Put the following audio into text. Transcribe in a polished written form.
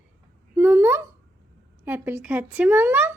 মামাম Apple খাচ্ছে মামাম।